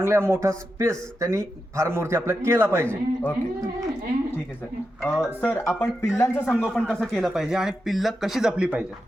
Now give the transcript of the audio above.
चांगल्या मोठा स्पेस त्यांनी फार्मवरती आपला केला पाहिजे. ओके, ठीक आहे सर. सर, आपण पिल्लांचं संगोपन कसं केलं पाहिजे आणि पिल्लं कशी जपली पाहिजे?